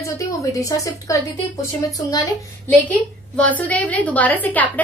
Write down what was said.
जो थी वो विदिशा शिफ्ट कर दी थी पुष्यमित्र शुंगा ने, लेकिन वासुदेव ने दोबारा से कैपिटल